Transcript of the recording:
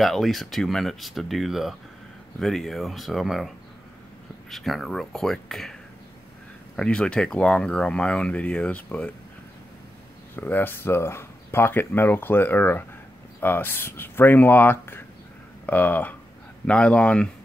Got at least 2 minutes to do the video, so I'm gonna just kind of real quick. I usually take longer on my own videos, but so that's the pocket metal clip or FrameLock nylon.